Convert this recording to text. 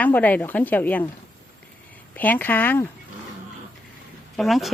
างบ่ได้ดอกคันเขียวเอียง แพงค้างกำลัง